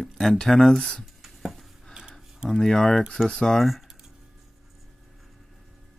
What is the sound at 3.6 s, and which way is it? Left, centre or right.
Speech, centre.